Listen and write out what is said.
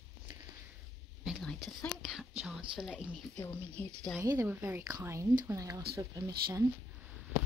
I'd like to thank Hatchards for letting me film in here today. They were very kind when I asked for permission.